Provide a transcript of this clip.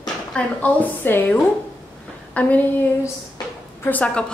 I'm gonna use Prosecco.